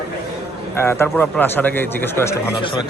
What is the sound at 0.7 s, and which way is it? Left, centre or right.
A man's voice, centre.